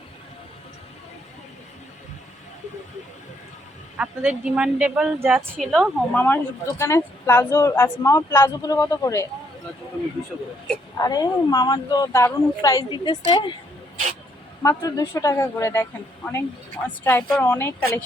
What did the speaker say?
আপনাদের ডিমান্ডেবল যা ছিল। ও মামার দোকানে প্লাজো আছে। মামা, প্লাজোগুলো কত করে? আরে মামা তো দারুণ প্রাইস দিতেছে, মাত্র 200 টাকা করে। দেখেন অনেক স্ট্রাইপের অনেক কালেকশন।